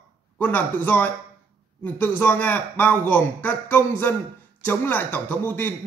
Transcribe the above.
quân đoàn tự do ấy, tự do Nga bao gồm các công dân chống lại Tổng thống Putin.